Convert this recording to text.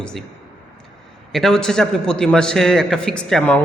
এটা হচ্ছে যে আপনি প্রতি মাসে একটা ফিক্সড অ্যামাউন্ট।